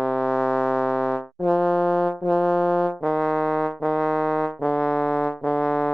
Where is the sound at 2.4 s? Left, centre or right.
Centre.